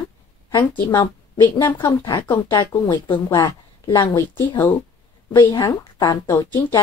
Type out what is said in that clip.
Hắn chỉ mong Việt Nam không thả con trai của Nguyễn Vượng Hòa là Nguyễn Chí Hữu, vì hắn phạm tội chiến tranh.